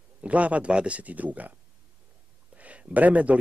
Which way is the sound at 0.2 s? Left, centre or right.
Right.